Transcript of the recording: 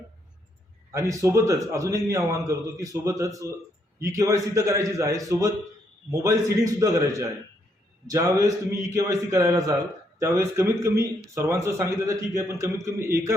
आणि सोबतच अजून एक मी आवाहन करतो की सोबतच eKYC तर करायचीच आहे, सोबत मोबाईल सीडिंगसुद्धा करायची आहे. ज्यावेळेस तुम्ही eKYC करायला जाल, त्यावेळेस कमीत कमी, सर्वांचं सांगितलं तर ठीक आहे, पण कमीत कमी एका